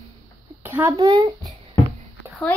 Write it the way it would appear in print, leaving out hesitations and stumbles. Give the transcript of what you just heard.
Cupboard.